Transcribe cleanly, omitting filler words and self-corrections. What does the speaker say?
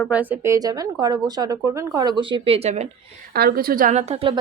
প্রাইসে পেয়ে যাবেন। ঘরে বসে অর্ডার করবেন, ঘরে বসেই পেয়ে যাবেন। আর কিছু জানার থাকলে।